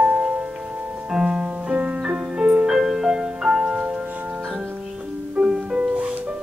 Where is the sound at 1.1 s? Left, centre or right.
Centre.